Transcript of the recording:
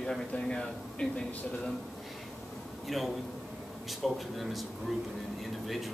You have anything you said to them? You know, we spoke to them as a group and then individually.